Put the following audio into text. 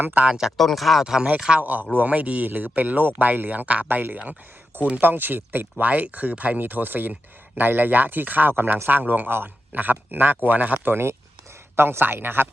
ำตาลจากต้นข้าวทำให้ข้าวออกรวงไม่ดี หรือเป็นโรคใบเหลืองกาบใบเหลือง คุณต้องฉีดติดไว้คือไพมีโทซีน ในระยะที่ข้าวกำลังสร้างรวงอ่อนนะครับ น่ากลัวนะครับตัวนี้ ต้องใส่นะครับ